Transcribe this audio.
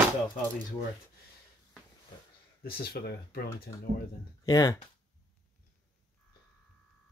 Myself how these worked. But this is for the Burlington Northern. Yeah.